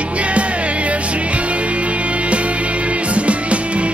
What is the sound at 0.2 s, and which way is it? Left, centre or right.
Music, right.